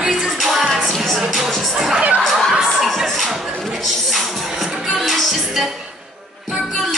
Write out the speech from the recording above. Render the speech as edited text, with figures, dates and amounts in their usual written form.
Reasons why. Season gorgeous, season so delicious. Fergalicious, that.